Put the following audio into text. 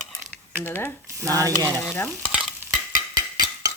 എന്തത്? നാളികേരം.